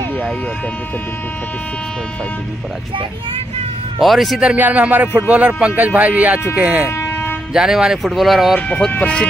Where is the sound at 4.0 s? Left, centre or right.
Centre.